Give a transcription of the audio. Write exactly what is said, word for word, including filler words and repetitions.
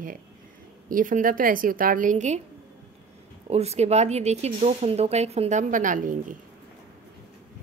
है। ये फंदा तो ऐसे उतार लेंगे और उसके बाद ये देखिए दो फंदों का एक फंदा हम बना लेंगे।